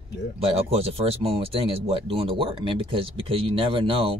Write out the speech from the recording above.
Yeah. But of course, the first moment thing is what doing the work, man, because you never know.